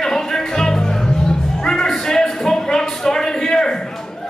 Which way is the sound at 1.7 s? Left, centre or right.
Centre.